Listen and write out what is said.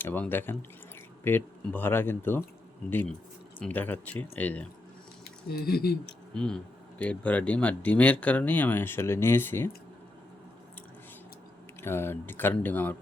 এবং দেখেন পেট ভরা কিন্তু ডিম দেখাচ্ছি, এই যে পেট ভরা ডিম। আর ডিমের কারণেই আমি আসলে নিয়েছি, কারণ ডিম আমার।